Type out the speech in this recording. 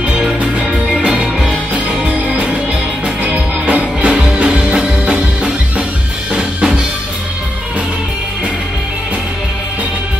(no speech)